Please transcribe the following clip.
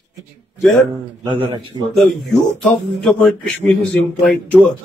Where the youth of Jammu and Kashmir is inclined towards.